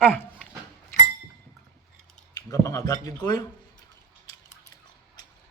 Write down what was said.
Gapangagat gid ko eh.